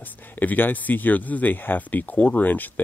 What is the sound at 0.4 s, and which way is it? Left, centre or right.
Speech, left.